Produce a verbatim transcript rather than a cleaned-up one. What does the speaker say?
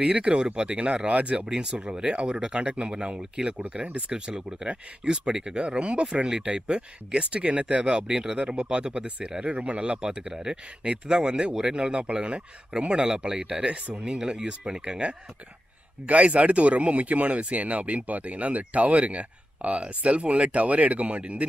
இருக்கிறவர் பார்த்தீங்கன்னா ராஜ் அப்படின்னு சொல்கிறவர். அவரோட கான்டாக்ட் நம்பர் நான் உங்களுக்கு கீழே கொடுக்குறேன், டிஸ்கிரிப்ஷனில் கொடுக்குறேன், யூஸ் பண்ணிக்கோங்க. ரொம்ப ஃப்ரெண்ட்லி டைப்பு. கெஸ்ட்டுக்கு என்ன தேவை அப்படின்றத ரொம்ப பார்த்து பார்த்து செய்கிறாரு, ரொம்ப நல்லா பார்த்துக்கிறாரு. நேற்று தான் வந்து ஒரே நாள் தான் பழகினேன், ரொம்ப நல்லா பழகிட்டாரு. ஸோ நீங்களும் யூஸ் பண்ணிக்கோங்க. கைஸ், அடுத்து ஒரு ரொம்ப முக்கியமான விஷயம் என்ன அப்படின்னு பார்த்தீங்கன்னா அந்த டவருங்க. செல்ஃபோனில் டவரே எடுக்க மாட்டேங்குது.